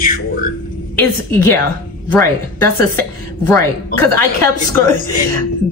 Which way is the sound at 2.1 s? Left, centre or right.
Centre.